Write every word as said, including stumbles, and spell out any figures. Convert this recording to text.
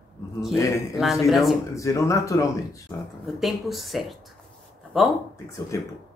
Uhum. É, Que lá no Brasil. virão, Eles virão naturalmente. No tempo certo, tá bom? Tem que ser o tempo.